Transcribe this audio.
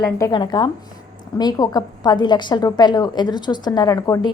అంటే కనుక మీకు ఒక 10 లక్షల రూపాయలు ఎదురు చూస్తున్నారనుకోండి.